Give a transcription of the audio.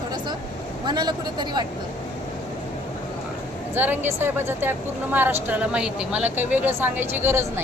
थोडंसं मनाला कुठेतरी वाटतं. जरांगे साहेबाचा त्या पूर्ण महाराष्ट्राला माहिती आहे, मला काही वेगळं सांगायची गरज नाही.